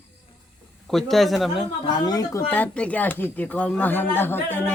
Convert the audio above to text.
কোথায় আছেন আপনি? আমি কোথা থেকে আসিছি? কলমাকান্দা হতে।